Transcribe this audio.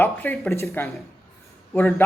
Doctorate படிச்சிருக்காங்க. ஒரு.